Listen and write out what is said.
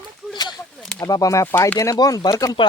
अरे बाबा, माझ्या पाय दे ना बोन बरकम पळा.